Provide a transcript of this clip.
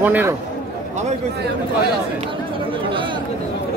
15।